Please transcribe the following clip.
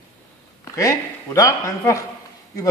Okay? Oder einfach über